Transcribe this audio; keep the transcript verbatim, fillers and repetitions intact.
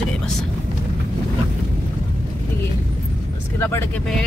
गए बस। ये उसके रबड़ के पेड़।